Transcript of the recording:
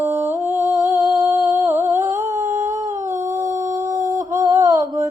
ಹೋಗು.